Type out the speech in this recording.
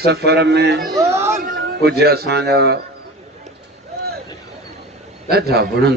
سفر ۾ ڪجهه اسان جا ڏاڍا وڻندڙ.